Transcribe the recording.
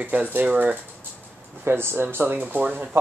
Because something important had